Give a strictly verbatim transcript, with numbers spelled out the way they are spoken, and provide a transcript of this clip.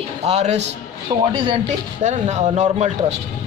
R S. So what is N T? Then uh, normal thrust.